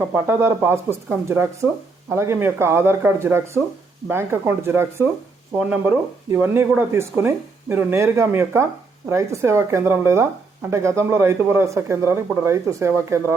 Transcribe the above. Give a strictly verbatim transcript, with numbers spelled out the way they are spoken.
పట్టాదారు పాస్ పుస్తకం జిరాక్స్, అలాగే మీ యొక్క Aadhaar card xerox, bank account xerox, phone number ఇవన్నీ కూడా తీసుకుని మీరు నేరుగా మీ యొక్క రైతు సేవా కేంద్రం లేదా అంటే గతంలో రైతు భరోసా కేంద్రాలు, ఇప్పుడు రైతు సేవా కేంద్రాలు.